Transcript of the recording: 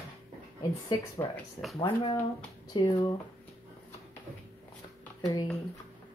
In 6 rows. There's 1 row, 2, 3,